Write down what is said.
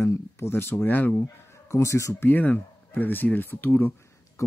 poder sobre algo, como si supieran predecir el futuro,